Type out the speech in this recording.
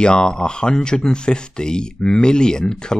We are 150 million